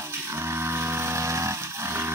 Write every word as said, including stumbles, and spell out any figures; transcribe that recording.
(no speech)